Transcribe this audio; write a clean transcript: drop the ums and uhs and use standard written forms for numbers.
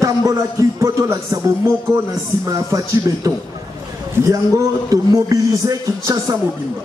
Tambolaki mpo tolakisa bomoko na nsima ya Fatshi Béton. Yango tomobilize Kinshasa mobimba.